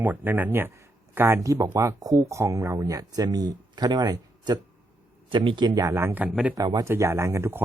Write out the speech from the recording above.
หมด ดังนั้นเนี่ยการที่บอกว่าคู่ครองเราเนี่ยจะมีเขาเรียกว่าอะไรจะมีเกณฑ์หย่าร้างกัน ไม่ได้แปลว่าจะหย่าร้างกันทุกคน